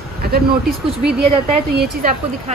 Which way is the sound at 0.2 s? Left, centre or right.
Right.